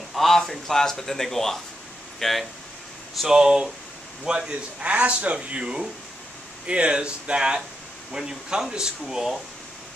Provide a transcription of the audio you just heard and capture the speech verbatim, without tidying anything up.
Off in class, but then they go off, okay? So what is asked of you is that when you come to school,